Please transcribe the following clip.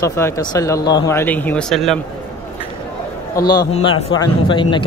مصطفاك صلى الله عليه وسلم. اللهم اعف عنه فإنك.